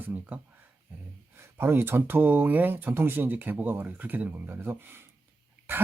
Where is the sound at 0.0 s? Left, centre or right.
Centre.